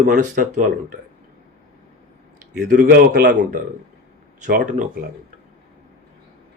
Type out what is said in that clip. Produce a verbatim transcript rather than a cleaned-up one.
మనస్తత్వాలు ఉంటాయి. ఎదురుగా ఒకలాగా ఉంటారు, చోటన ఒకలాగా ఉంటారు.